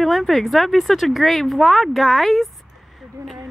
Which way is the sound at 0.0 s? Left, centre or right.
Centre.